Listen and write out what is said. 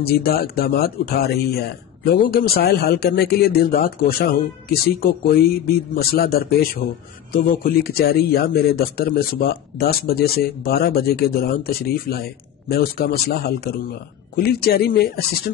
संजीदा इकदाम उठा रही है। लोगों के मसाइल हल करने के लिए दिन रात कोशां हूँ। किसी को कोई भी मसला दरपेश हो तो वो खुली कचहरी या मेरे दफ्तर में सुबह 10 बजे से 12 बजे के दौरान तशरीफ़ लाए, मैं उसका मसला हल करूँगा। खुली कचहरी में असिस्टेंट।